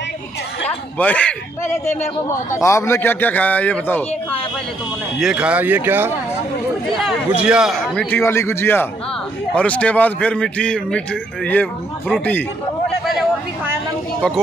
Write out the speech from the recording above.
भाई पहले तो मेरे को बहुत अच्छा। आपने क्या क्या खाया ये बताओ। ये खाया पहले तो मैंने। ये खाया, ये क्या? गुजिया, मीठी वाली गुजिया। और उसके बाद फिर मीठी मीठी ये फ्रूटी। पहले और भी खाया नमकीन।